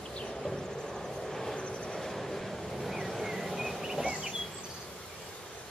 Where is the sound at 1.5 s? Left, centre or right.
Left.